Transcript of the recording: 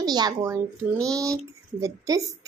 We are going to make with this.